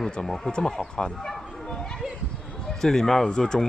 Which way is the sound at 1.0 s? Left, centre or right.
Centre.